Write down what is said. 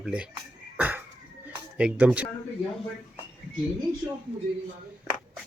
आपले एकदम.